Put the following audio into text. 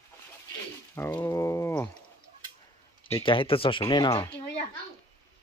Ô, để chạy hết tôi số này nào.